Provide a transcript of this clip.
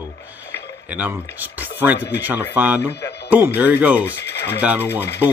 And I'm frantically trying to find him. Boom, there he goes. I'm diamond one. Boom.